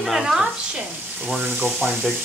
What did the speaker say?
Even an option. We're going to go find Big.